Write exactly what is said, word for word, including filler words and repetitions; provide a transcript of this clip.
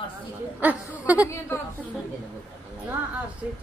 ना।